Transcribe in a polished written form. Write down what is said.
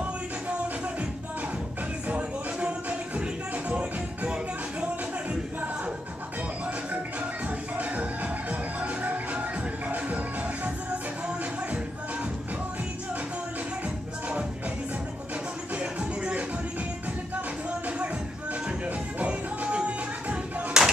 1, 2, 3, 4. 1, 2, 3, 4. 1, 2, 3, 4. 1, 2, 3, 4. Let's start me up. Yeah, here we go. Check it out. 1, 2, 3.